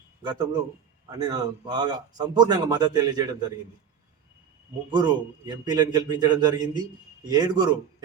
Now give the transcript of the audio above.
గతంలో అని బాగా సంపూర్ణంగా మద్దతు తెలియజేయడం జరిగింది. ముగ్గురు ఎంపీలను గెలిపించడం జరిగింది. ఏడుగురు.